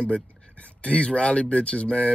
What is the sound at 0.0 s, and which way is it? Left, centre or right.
Speech, left.